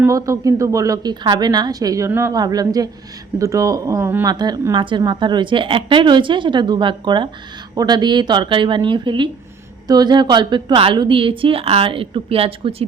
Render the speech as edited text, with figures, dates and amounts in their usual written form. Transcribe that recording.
তো কিন্তু বললো কি খাবে না, সেই জন্য ভাবলাম যে দুটো মাছের মাথা রয়েছে, একটাই রয়েছে, সেটা দুভাগ করা, ওটা দিয়েই তরকারি বানিয়ে ফেলি। তো যাই হোক, অল্প একটু আলু দিয়েছি আর একটু পেঁয়াজ কুচি।